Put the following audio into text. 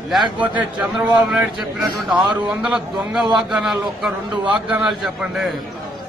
లేకపోతే చంద్రబాబు నాయుడు చెప్పినటువంటి 600 దొంగ వాగ్దానాలు ఒక్క 2 వాగ్దానాలు చెప్పండి.